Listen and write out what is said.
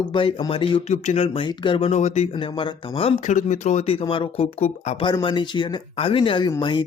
ભાઈ, અમારી YouTube channel માહિતગાર બનો વતી અને અમારા તમામ ખેડૂત મિત્રો વતી તમારો ખૂબ ખૂબ આભાર માની છીએ અને આવીને આવી માહિતી.